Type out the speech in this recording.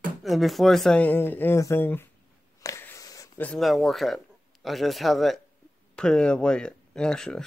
And before I say anything, this is my workout. I just haven't put it away yet, actually.